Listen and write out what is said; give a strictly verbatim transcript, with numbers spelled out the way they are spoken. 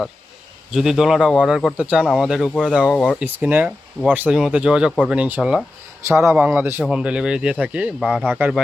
যদি দোলনাটা অর্ডার করতে চান, আমাদের উপরে দেওয়া স্ক্রিনে হোয়াটসঅ্যাপের মধ্যে যোগাযোগ করবেন। ইনশাল্লাহ সারা বাংলাদেশে হোম ডেলিভারি দিয়ে থাকি বা ঢাকার বাইরে।